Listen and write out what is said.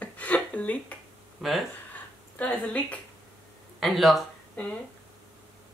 Lick. Was? Da ist ein Lick. Ein Loch. Nee.